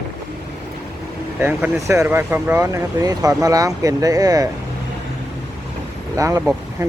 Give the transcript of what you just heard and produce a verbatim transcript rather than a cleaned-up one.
แผงคอนเดนเซอร์ระบายความร้อนนะครับตัวนี้ถอดมาล้างเปลี่ยน dryer ล้างระบบให้